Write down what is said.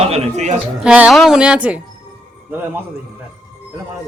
হ্যাঁ, আমার মনে আছে। মাথা দেখি।